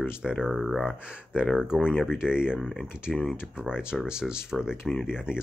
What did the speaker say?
That are going every day and continuing to provide services for the community. I think.